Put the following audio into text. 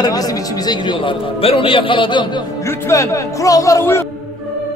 Bizim içimize giriyorlar. Ben onu yakaladım. Lütfen kurallara uyun.